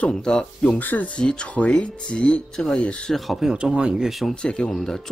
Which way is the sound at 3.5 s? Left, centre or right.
Right.